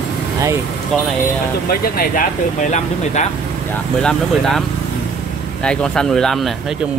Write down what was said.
Đây, con này nói chung mấy chiếc này giá từ 15 đến 18. Dạ, 15 đến 18. Đây con xanh 15 nè, nói chung.